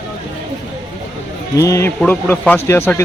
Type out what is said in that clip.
मी पुढं पुढं फास्ट यासाठी.